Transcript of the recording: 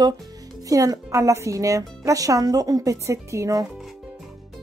Fino alla fine, lasciando un pezzettino.